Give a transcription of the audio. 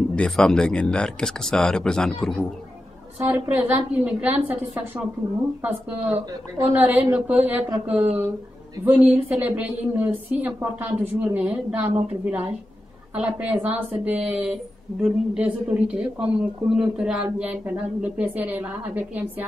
Des femmes de Nguet Ndar, qu'est-ce que ça représente pour vous? Ça représente une grande satisfaction pour nous parce que honorer ne peut être que venir célébrer une si importante journée dans notre village à la présence des autorités comme communauté rurale Ndiayène Pendao, le PCR est là avec MCA.